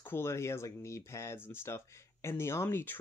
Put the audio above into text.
Cool that he has like knee pads and stuff. And the Omnitrix.